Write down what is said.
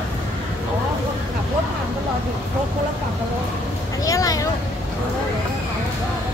อ๋อขับรถผ่านตลอดอยู่รถคนละฝั่งกับรถ อันนี้อะไรลูก